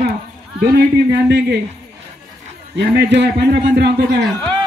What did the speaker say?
दोनों ही टीम ध्यान देंगे। यह मैच जो है 15-15 अंकों का है।